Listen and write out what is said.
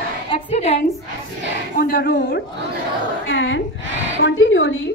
Accidents on the road and continually.